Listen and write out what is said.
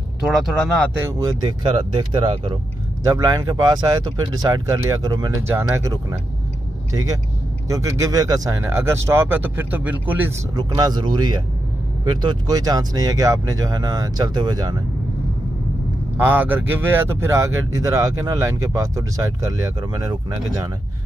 थोड़ा थोड़ा ना आते हुए देखते रहा करो। जब लाइन के पास आए तो फिर डिसाइड कर लिया करो मैंने जाना है कि रुकना है, ठीक है, क्योंकि गिव वे का साइन है। अगर स्टॉप है तो फिर तो बिल्कुल ही रुकना ज़रूरी है, फिर तो कोई चांस नहीं है कि आपने जो है ना चलते हुए जाना है। हाँ, अगर गिव वे है तो फिर आके इधर आके ना लाइन के पास तो डिसाइड कर लिया करो मैंने रुकना है कि जाना है।